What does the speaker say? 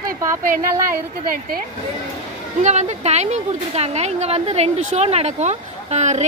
போய் பார்ப்போம் என்னெல்லாம் இருக்குதுன்ட்டு. இங்கே வந்து டைமிங் கொடுத்துருக்காங்க. இங்கே வந்து 2 ஷோ நடக்கும்.